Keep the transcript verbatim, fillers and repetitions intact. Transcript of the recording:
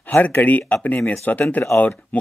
हर कड़ी अपने में स्वतंत्र और।